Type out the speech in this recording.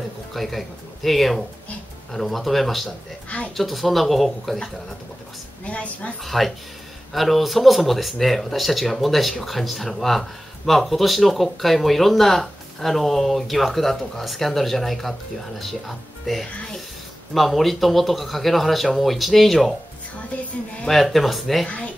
国会改革の提言をまとめましたんで、ちょっとそんなご報告ができたらなと思ってます。お願いします。はい。そもそもですね、私たちが問題意識を感じたのは、今年の国会もいろんな疑惑だとかスキャンダルじゃないかっていう話あって、森友とか加計の話はもう1年以上そうですね、やってますね。